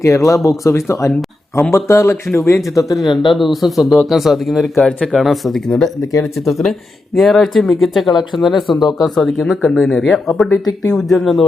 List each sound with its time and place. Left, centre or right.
0.0 s speech: left
3.0 s speech: centre